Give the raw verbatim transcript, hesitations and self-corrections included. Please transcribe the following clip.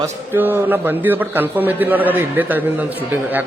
First ನಾ ಬಂದಿದ್ದ, but confirm ಇದ್ದಿಲ್ಲ ನನಗೆ ಅದು ಇಲ್ಲೇ ತೆಗ್ದಿಂದ ಅಂತ ಶೂಟಿಂಗ್. ಯಾಕೆ?